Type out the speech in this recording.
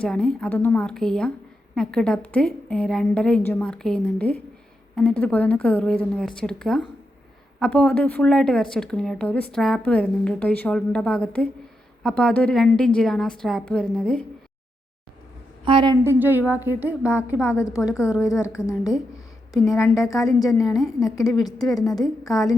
ഇഞ്ചാണ്, അതൊന്ന് മാർക്ക് ചെയ്യുക. Neck depth 2.5 inch mark ചെയ്യുന്നുണ്ട്. എന്നിട്ട് ഇതുപോലെ ഒന്ന് കേർവ് ചെയ്തൊന്ന് വരച്ചെടുക്കുക. അപ്പോൾ അത് ഫുള്ളായിട്ട് വരച്ചെടുക്കുന്നില്ല കേട്ടോ, ഒരു സ്ട്രാപ്പ് വരുന്നുണ്ട് കേട്ടോ ഈ ഷോൾഡറിന്റെ ഭാഗത്ത്. അപ്പോൾ അതൊരു 2 ഇഞ്ചിലാണ് ആ സ്ട്രാപ്പ് വരുന്നത്. ആ 2 ഇഞ്ച് ഒഴിവാക്കിയിട്ട് ബാക്കി ഭാഗം ഇതുപോലെ കേർവ് ചെയ്ത് വരക്കുന്നുണ്ട്. പിന്നെ 2.25 ഇഞ്ച് തന്നെയാണ് നെക്കിന്റെ വിടുത്ത് വരുന്നത്. കാലിഞ്ച്.